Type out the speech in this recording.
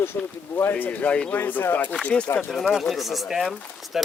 Що тут відбувається? Приїжджають до Відбувається водокачки, очистка дренажних систем.